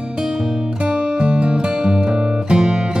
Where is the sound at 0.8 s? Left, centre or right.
Right.